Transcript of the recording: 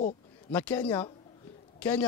Na Kenya.